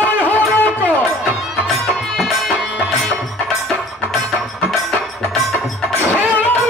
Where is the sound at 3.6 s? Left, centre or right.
Centre.